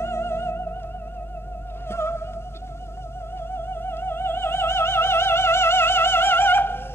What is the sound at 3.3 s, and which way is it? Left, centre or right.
Music, left.